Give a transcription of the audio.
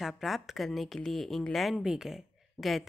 प्राप्त करने के लिए इंग्लैंड भी गए।